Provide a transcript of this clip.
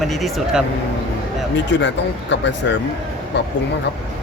มันดีที่สุดครับ มีจุดไหนต้องกลับไปเสริมปรับปรุงบ้างครับ?